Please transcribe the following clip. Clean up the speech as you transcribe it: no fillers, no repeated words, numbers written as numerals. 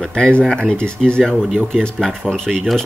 Advertiser, and it is easier with the OKX platform. So you just